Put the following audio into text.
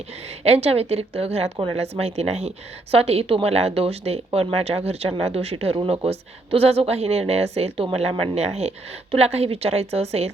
यांच्या व्यतिरिक्त घरात कोणालाच माहिती नाही. स्वाती, तू मला दोष दे, पण माझ्या घरच्यांना दोषी ठरवू नकोस. तुझा जो काही निर्णय असेल तो मला मान्य आहे. तुला काही विचारायचं असेल.